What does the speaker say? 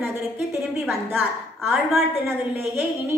நகருக்கு திரும்பி வந்தார். ஆழ்வார் திருநகரிலேயே இனி